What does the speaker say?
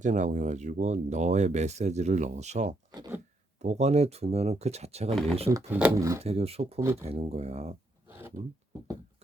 사진하고 해가지고 너의 메시지를 넣어서 보관해 두면은 그 자체가 예술품도 인테리어 소품이 되는 거야. 응?